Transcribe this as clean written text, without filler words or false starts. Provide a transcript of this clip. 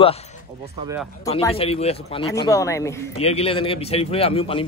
অৱস্থা বেয়া, পানী বিচাৰি গৈ আছো, পানী। পানী পোৱা নাই আমি। বিয়েৰ গিলে যেনেকে বিচাৰি ফুৰে, আমিও পানী।